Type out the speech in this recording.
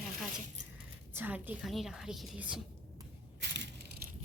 রাখা আছে, ঝাড় দিয়ে এখানেই রেখে দিয়েছি।